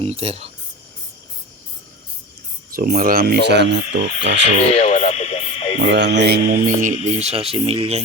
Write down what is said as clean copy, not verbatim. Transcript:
Center. So marami sana to, kaso Hindi, wala pa dyan. maraming humingi din sa similya.